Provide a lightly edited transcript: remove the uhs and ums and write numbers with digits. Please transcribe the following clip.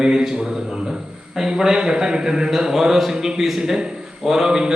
ക്രമീകരിച്ച് കൊടുത്തിട്ടുണ്ട്. ഇവിടെയും വെട്ടം കിട്ടിയിട്ടുണ്ട്. ഓരോ സിംഗിൾ പീസിന്റെ ഓരോ വിൻഡോ.